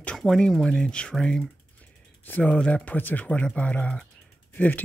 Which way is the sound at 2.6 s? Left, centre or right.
Left.